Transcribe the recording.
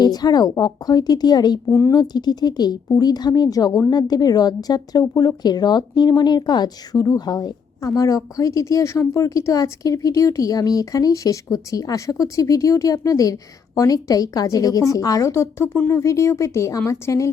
এছাড়াও অক্ষয় তৃতীয়ার এই পুণ্যতিথি থেকেই পুরীধামে জগন্নাথ দেবের রথযাত্রা উপলক্ষে রথ নির্মাণের কাজ শুরু হয়। আমার অক্ষয় তৃতীয়া সম্পর্কিত আজকের ভিডিওটি আমি এখানেই শেষ করছি। আশা করছি ভিডিওটি আপনাদের অনেকটাই কাজে লেগেছে। আরও তথ্যপূর্ণ ভিডিও পেতে আমার চ্যানেল।